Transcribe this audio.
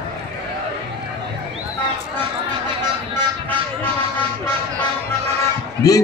Bien.